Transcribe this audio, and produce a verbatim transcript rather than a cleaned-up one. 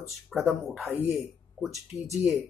कुछ कदम उठाइए, कुछ कीजिए।